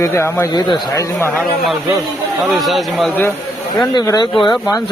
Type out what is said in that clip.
આમાં જોઈએ તો સાઈઝમાં સારો માલ છે, સારી સાઈઝ માલ છે. પેન્ડિંગ રાખ્યો છે 500.